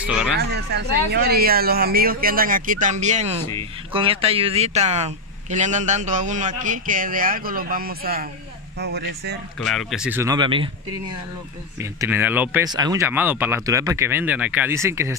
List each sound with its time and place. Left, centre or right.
0.0 s speech: centre
0.4 s speech: right
9.6 s speech: centre
11.8 s speech: centre